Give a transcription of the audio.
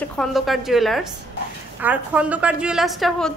Khandakar jewellers. আর Khandakar জুয়েলার্সটা।